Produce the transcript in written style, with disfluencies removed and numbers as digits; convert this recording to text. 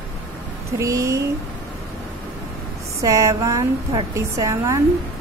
3 7 37.